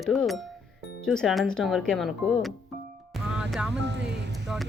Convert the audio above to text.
చూసి ఆనందించడం వరకే మనకు. చామంతి తోటలు.